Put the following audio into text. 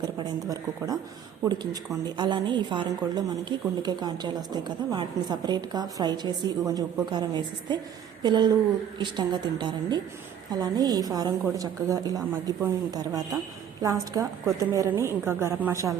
పడేంత వరకు కూడా ఉడికించుకోండి. అలానే ఈ ఫారం కోడిలో మనకి గుండెకాయ కాంచాలు వస్తాయి కదా, వాటిని సపరేట్గా ఫ్రై చేసి కొంచెం ఉప్పు కారం వేసిస్తే పిల్లలు ఇష్టంగా తింటారండి. అలానే ఈ ఫారం కోడి చక్కగా ఇలా మగ్గిపోయిన తర్వాత లాస్ట్గా కొత్తిమీరని ఇంకా గరం మసాలా.